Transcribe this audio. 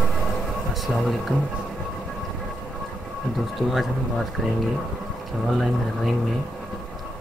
अस्सलाम वालेकुम दोस्तों, आज हम बात करेंगे कि ऑनलाइन अर्निंग में।